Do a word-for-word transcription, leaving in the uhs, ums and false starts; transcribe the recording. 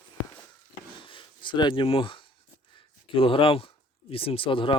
В середньому кілограм вісімсот грам.